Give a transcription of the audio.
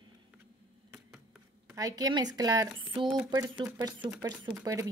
Hay que mezclar súper, súper, súper, súper.